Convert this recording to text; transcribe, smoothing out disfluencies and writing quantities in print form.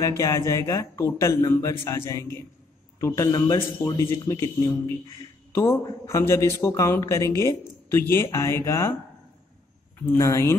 क्या आ जाएगा, total numbers आ जाएंगे। Total numbers 4 digit में कितने होंगे, तो हम जब इसको काउंट करेंगे तो ये आएगा 9।